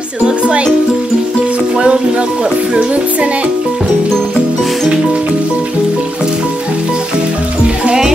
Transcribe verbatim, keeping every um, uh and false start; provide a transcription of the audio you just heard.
It looks like spoiled milk with Froot Loops in it. Okay.